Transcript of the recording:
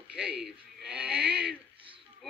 Cave.